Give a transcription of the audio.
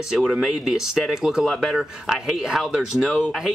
It would have made the aesthetic look a lot better. I hate